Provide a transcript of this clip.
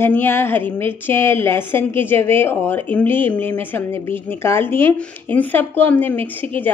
धनिया, हरी मिर्चें, लहसुन के जवे और इमली में से हमने बीज निकाल दिए। इन सबको हमने मिक्सी के।